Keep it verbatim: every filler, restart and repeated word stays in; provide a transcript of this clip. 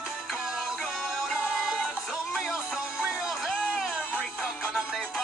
Coconuts, son míos, son míos, every coconut they